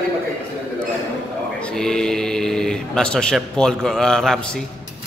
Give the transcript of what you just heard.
Si Master Chef Paul Ramsey.